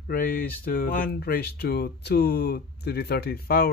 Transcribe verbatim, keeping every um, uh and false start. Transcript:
Raised to one raised to two to the thirtieth power.